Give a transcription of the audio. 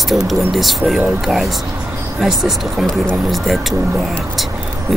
Still doing this for y'all guys. My sister computer almost dead too, but we